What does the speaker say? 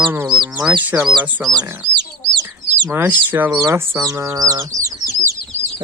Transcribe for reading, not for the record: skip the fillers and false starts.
Olurum. Maşallah sana ya. Maşallah sana.